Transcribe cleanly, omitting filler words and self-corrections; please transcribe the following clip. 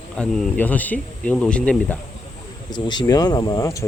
한 6시? 이 정도 오신답니다. 그래서 오시면 아마 저희